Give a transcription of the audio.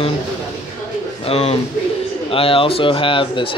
I also have this